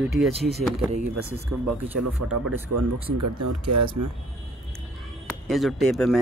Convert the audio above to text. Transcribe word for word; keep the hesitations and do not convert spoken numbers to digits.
B T H ही cell करेगी बस इसको। बाकी चलो फटाफट इसको अनबॉक्सिंग करते हैं। और क्या है इसमें, ये जो टेप है मैं।